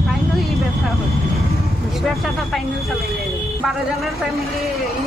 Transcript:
তাইনও এই ব্যবসা করছে, এই ব্যবসাটা তাইনও চালাই যায়। 12 জনের ফ্যামিলি।